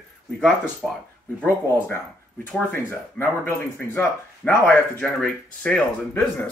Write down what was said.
We got the spot. We broke walls down. We tore things out. Now we're building things up. Now I have to generate sales and business.